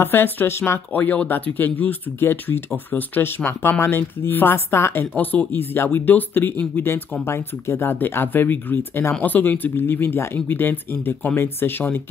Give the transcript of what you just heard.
Perfect stretch mark oil that you can use to get rid of your stretch mark permanently, faster and also easier. With those three ingredients combined together, they are very great. And I'm also going to be leaving their ingredients in the comment section in